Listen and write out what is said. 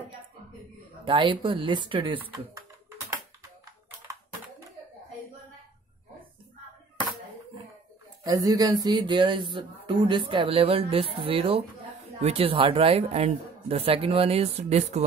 Type list disk. As you can see, there is two disks available, disk 0, which is hard drive, and the second one is disk 1.